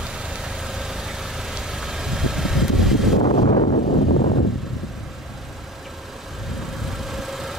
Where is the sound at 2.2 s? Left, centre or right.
Centre.